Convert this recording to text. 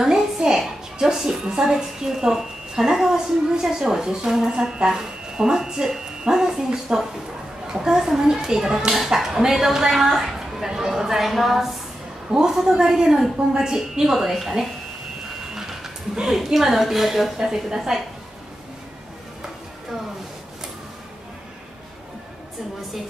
4年生女子無差別級と神奈川新聞社賞を受賞なさった小松真奈選手とお母様に来ていただきました。おめでとうございます。ありがとうございます。大外刈りでの一本勝ち、見事でしたね。今のお気持ちをお聞かせください。いつも教えて